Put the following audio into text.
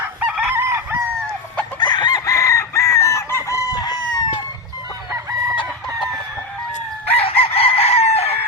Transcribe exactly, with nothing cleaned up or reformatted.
(no speech)